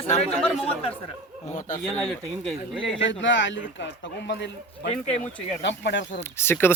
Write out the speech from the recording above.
Survey number 36 sir. ಅಲ್ಲಿ ತಗೊಂಬಂದು ಇಲ್ಲಿ ತೆಂಗಿನಕಾಯಿ ಮುಚ್ಚಿ ಡಂಪ್ ಮಾಡ್ಯಾರ ಸರ್. ಸಿಕ್ಕದ.